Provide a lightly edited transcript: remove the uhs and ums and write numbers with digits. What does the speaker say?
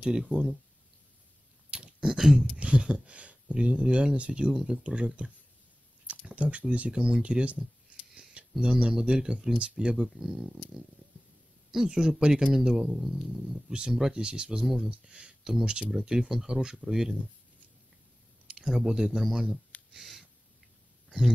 Телефону. Реально светил он как прожектор. Так что, если кому интересно, данная моделька, в принципе, я бы, ну, все же порекомендовал, допустим, брать, если есть возможность, то можете брать. Телефон хороший, проверенный, работает нормально.